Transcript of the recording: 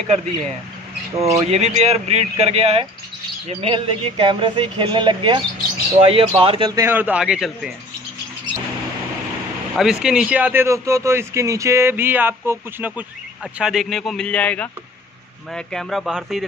कर दिए हैं। तो ये भी पेयर ब्रीड कर गया है। ये मेल देखिए कैमरे से ही खेलने लग गया। तो आइए बाहर चलते हैं और आगे चलते हैं। अब इसके नीचे आते हैं दोस्तों, तो इसके नीचे भी आपको कुछ ना कुछ अच्छा देखने को मिल जाएगा। मैं कैमरा बाहर से ही।